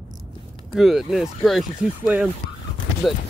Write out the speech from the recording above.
Goodness gracious, he slammed the